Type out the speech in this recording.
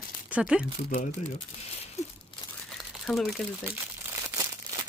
Це ти? Это да, это я. Але ви кажете.